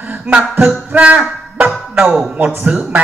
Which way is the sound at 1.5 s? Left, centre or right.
Right.